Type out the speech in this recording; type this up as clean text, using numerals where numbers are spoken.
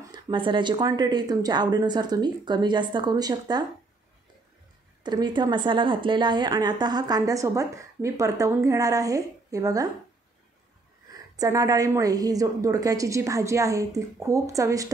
मसाल्याची क्वांटिटी तुमच्या आवडीनुसार तुम्ही कमी जास्त करू शकता. तर मी इथं मसाला घातलेला आहे आणि आता हा कांद्यासोबत मी परतवून घेणार आहे. हे बघा, चणा डाळीमुळे ही दोडक्याची जी भाजी आहे ती खूप चविष्ट.